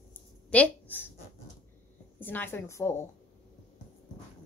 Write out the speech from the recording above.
This is an iPhone 4.